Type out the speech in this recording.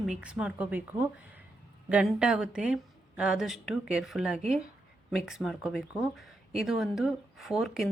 Mix ಮಾಡ್ಕೋಬೇಕು. ಗಂಟಾಗುತ್ತೆ, ಆದಷ್ಟು ಕೇರ್ಫುಲ್ಲಾಗಿ mix ಮಾಡ್ಕೋಬೇಕು. ಇದು ಒಂದು ಫೋರ್ಕಿಂದ.